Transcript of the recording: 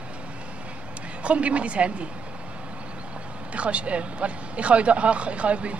Komm, gib mir dein Handy. Dann kannst, warte, ich kann bei